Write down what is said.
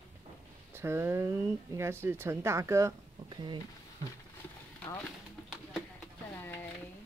陈应该是陈大哥，OK。好，再来。